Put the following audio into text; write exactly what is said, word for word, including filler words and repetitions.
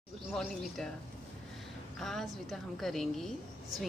Good morning बेटा। आज बेटा हम करेंगे स्विंग।